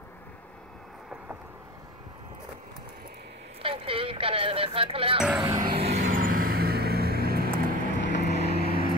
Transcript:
2, you've got another car coming out.